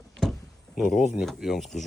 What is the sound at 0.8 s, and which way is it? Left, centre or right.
Speech, centre.